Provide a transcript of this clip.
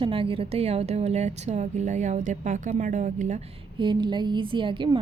ಚೆನ್ನಾಗಿರುತ್ತೆ. ಯಾವುದೇ ಒಲೆ ಹಚ್ಚೋ ಹಾಗಿಲ್ಲ, ಯಾವುದೇ ಪಾಕ ಮಾಡೋ ಹಾಗಿಲ್ಲ, ಏನಿಲ್ಲ, ಈಸಿಯಾಗಿ.